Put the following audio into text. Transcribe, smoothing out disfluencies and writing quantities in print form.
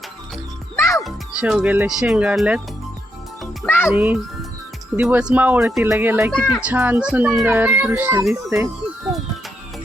शेवग्याला शेंगा आल्यात आणि दिवस मावळतीला गेलाय. किती छान सुंदर दृश्य दिसते.